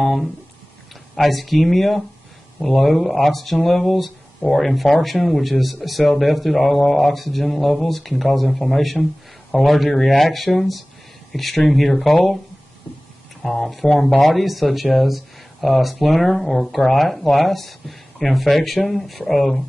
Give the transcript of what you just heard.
Ischemia, low oxygen levels, or infarction, which is cell death due to low oxygen levels, can cause inflammation. Allergic reactions, extreme heat or cold, foreign bodies such as splinter or glass, infection of